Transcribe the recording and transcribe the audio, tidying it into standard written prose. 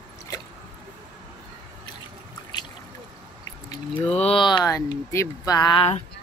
Yun, diba?